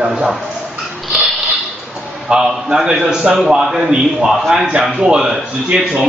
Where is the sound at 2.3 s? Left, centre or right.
Centre.